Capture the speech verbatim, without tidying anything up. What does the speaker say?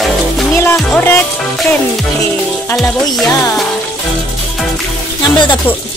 Inilah orek tempe ala Boya. Nyambel tak, Bu?